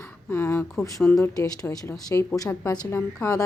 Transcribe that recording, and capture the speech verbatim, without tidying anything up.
খুব সুন্দর টেস্ট হয়েছিল। সেই প্রসাদ পাচ্ছিলাম, খাওয়া দাওয়া।